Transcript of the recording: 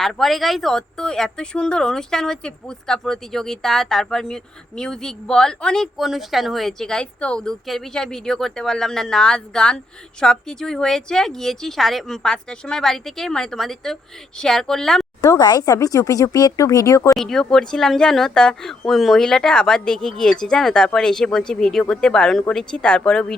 তারপরে গাইস এত সুন্দর অনুষ্ঠান হচ্ছে, ফুচকা প্রতিযোগিতা, তারপর মিউজিক বল, অনেক অনুষ্ঠান হয়েছে গাইস। তো দুঃখের বিষয় ভিডিও করতে পারলাম না, নাচ গান সব কিছুই হয়েছে। গিয়েছি 5:30টার সময় বাড়ি থেকে, মানে তোমাদের তো শেয়ার করলাম। তো গাইস আমি চুপি চুপি একটু ভিডিও করছিলাম জানো, তা ওই মহিলাটা আবার দেখে গিয়েছে জানো, তারপর এসে বলছে ভিডিও করতে বারণ করেছি, তারপরেও।